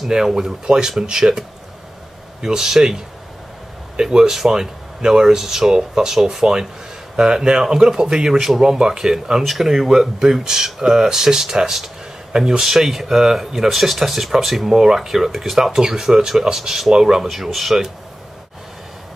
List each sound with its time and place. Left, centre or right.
0.1 s speech: right
2.4 s speech: centre
4.0 s speech: centre
8.3 s speech: centre
9.4 s speech: centre
9.7 s speech: centre